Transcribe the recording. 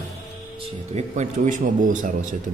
છે. તો 1.24માં બહુ સારો છે. તો.